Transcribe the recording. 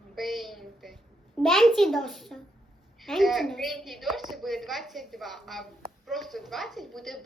Veinte. 22. 22. 22 це буде 22, а просто 20 буде.